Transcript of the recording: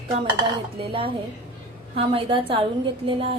का मैदा घेतलेला आहे. हा मैदा चाळून घेतलेला आहे.